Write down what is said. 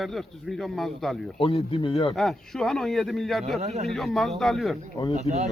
400 milyon mazot alıyor. 17 milyar. Ha, şu an 17 milyar 400 milyon mazot alıyor. 17 milyar.